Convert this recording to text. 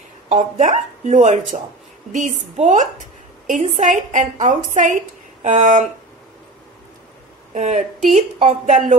of the lower jaw. These both inside and outside teeth of the